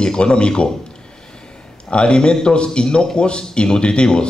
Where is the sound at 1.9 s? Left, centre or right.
Left.